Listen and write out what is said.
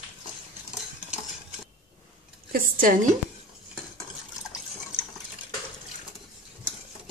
كاس الثاني.